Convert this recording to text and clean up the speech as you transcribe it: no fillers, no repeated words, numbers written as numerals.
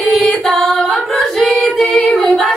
Літа вам прожити ми.